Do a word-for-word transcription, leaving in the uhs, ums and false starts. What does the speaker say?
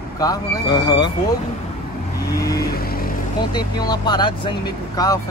O carro, né? Aham. Fogo. E com um tempinho lá parado, desanimei com o carro.